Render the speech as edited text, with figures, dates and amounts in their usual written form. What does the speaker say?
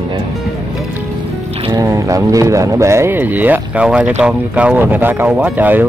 Làm như là nó bể gì á, câu hai cha con vô câu rồi người ta câu quá trời luôn.